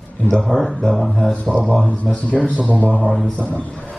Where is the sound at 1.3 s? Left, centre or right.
Left.